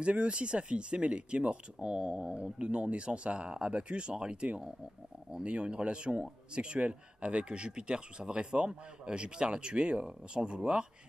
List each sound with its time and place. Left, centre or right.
0.0 s speech: right
2.7 s speech: right